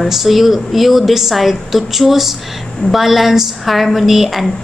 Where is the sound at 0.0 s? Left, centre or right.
Centre.